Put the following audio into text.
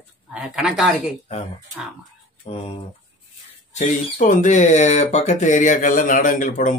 கணக்கா இருக்கு. ஆமா. ஆமா. சரி, இப்போ வந்து பக்கத்து ஏரியாக்கள்ல நாடகங்கள் போடும்.